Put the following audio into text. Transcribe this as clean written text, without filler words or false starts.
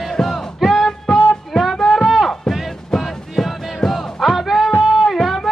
原発やめろ。安倍はやめ。